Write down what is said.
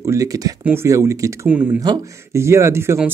واللي كيتحكموا فيها واللي كيتكونوا منها هي la différence.